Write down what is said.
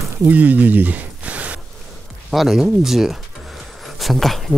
ういういうい。あの、43か。